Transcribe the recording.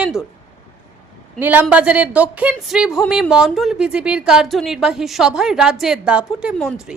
নিলামবাজারের দক্ষিণ শ্রীভূমি মণ্ডল বিজেপির কার্যনির্বাহী সভায় রাজ্যের দাপুটে মন্ত্রী।